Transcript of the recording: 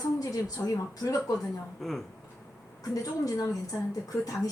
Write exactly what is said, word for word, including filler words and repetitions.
성질이 저기 막 불같거든요. 응. 근데 조금 지나면 괜찮은데 그 당시.